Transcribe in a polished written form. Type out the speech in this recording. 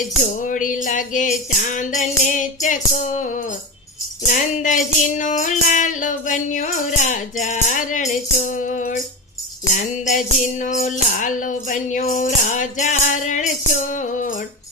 જોડી લાગે ચાંદને ચકોર, નંદજીનો લાલો બન્યો રાજા રણછોડ. નંદજીનો લાલો બન્યો રાજા રણછોડ.